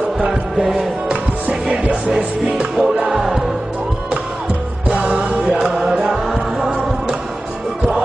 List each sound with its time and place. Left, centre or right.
0.2 s chant: centre
1.7 s music: right
4.8 s music: right
5.1 s music: right
5.5 s music: centre